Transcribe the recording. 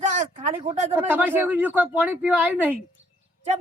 ખાલી ખોટા તમે. તમારી સિવાય બીજું કોઈ પાણી પીવા આવ્યું નહીં. ચમ.